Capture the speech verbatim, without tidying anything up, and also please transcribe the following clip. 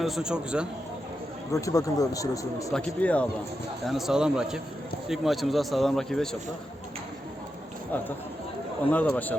Olsun, çok güzel. Rakip hakkında bir şeyler söylemek ister. Rakip iyi abi. Yani sağlam rakip. İlk maçımıza sağlam rakibe çıktık. Artık onlar da başarılı.